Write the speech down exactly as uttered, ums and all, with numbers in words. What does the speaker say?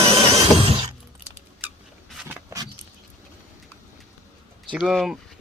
지금.